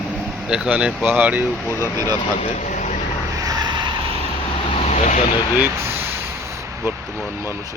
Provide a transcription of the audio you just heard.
এখানে পাহাড়ি উপজাতিরা থাকে। এখানে রিস্ক বর্তমান মানুষের।